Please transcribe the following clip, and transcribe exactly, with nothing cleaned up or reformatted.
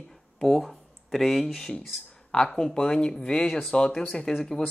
por três x. Acompanhe, veja só, tenho certeza que você